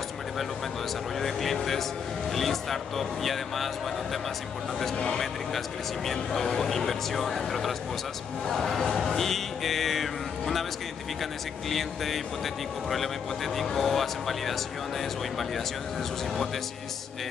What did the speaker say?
Customer Development o desarrollo de clientes, Lean Startup y además, bueno, temas importantes como métricas, crecimiento, inversión, entre otras cosas. Y una vez que identifican ese cliente hipotético, problema hipotético, hacen validaciones o invalidaciones de sus hipótesis.